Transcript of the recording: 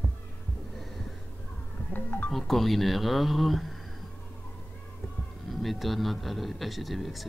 Encore une erreur. Method not allowed HTTP.